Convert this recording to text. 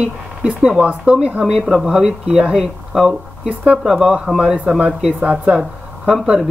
इसने वास्तव में हमें प्रभावित किया है और इसका प्रभाव हमारे समाज के साथ साथ हम पर।